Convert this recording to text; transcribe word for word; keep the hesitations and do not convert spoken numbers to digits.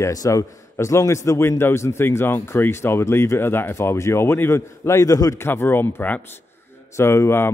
Yeah, so as long as the windows and things aren't creased, I would leave it at that if I was you. I wouldn't even lay the hood cover on, perhaps. So, um,